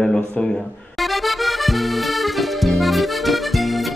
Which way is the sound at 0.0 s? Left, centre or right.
Centre.